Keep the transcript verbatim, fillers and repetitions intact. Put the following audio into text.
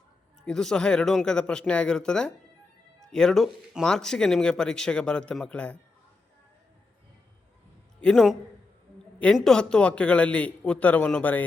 ಇದು ಸಹ ಎರಡು ಅಂಕದ ಪ್ರಶ್ನೆ ಆಗಿರುತ್ತದೆ. ಎರಡು ಮಾರ್ಕ್ಸಿಗೆ ನಿಮಗೆ ಪರೀಕ್ಷೆಗೆ ಬರುತ್ತೆ ಮಕ್ಕಳೇ. ಇನ್ನು ಎಂಟು ಹತ್ತು ವಾಕ್ಯಗಳಲ್ಲಿ ಉತ್ತರವನ್ನು ಬರೆಯಿರಿ.